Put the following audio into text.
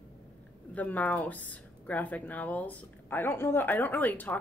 The Maus graphic novels. I don't know that I don't really talk